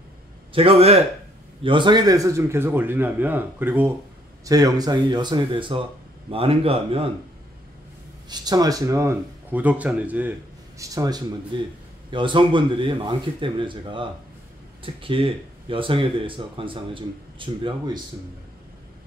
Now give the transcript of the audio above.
제가 왜 여성에 대해서 좀 계속 올리냐면, 그리고 제 영상이 여성에 대해서 많은가 하면 시청하시는 구독자 내지 시청하시는 분들이 여성분들이 많기 때문에 제가 특히 여성에 대해서 관상을 좀 준비하고 있습니다.